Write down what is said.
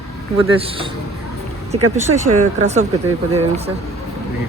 Будеш. Тільки пішли ще кроссовки тобі подивимося.